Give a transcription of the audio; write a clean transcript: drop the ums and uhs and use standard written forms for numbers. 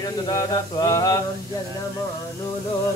ददात स्वाहा।